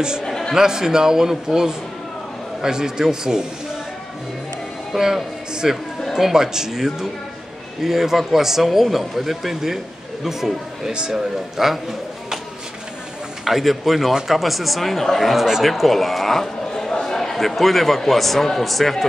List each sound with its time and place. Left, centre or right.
0.3 s a sound: centre
0.6 s speech: centre
4.9 s speech: centre
10.9 s speech: right
11.5 s speech: centre
13.4 s a man's voice: centre